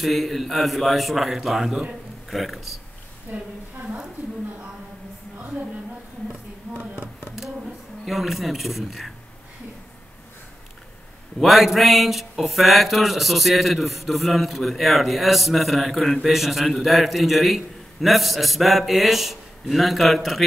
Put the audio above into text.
في ال alveoli، شو راح يطلع عنده؟ Crackles. طيب، بالامتحان ما بيكتبوا لنا الاعراض، بس انه أغلب الأمراض تكون نفس، يعني هون أغلبهم نفس. يوم الاثنين بتشوف الامتحان. Wide range of factors associated with development with ARDS. مثلا يكون ال patient عنده direct injury، نفس أسباب إيش؟ ال non تقريبا.